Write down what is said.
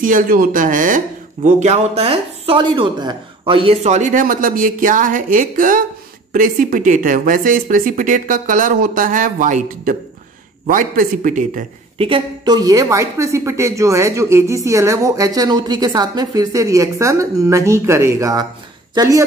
जो होता है वो क्या होता है, सॉलिड होता है। और ये सॉलिड है मतलब ये क्या है, एक प्रेसिपिटेट है। वैसे इस प्रेसिपिटेट का कलर होता है white, white precipitate है, ठीक है। तो ये व्हाइट प्रेसिपिटेट जो है, जो AgCl है, वो HNO3 के साथ में फिर से रिएक्शन नहीं करेगा। चलिए।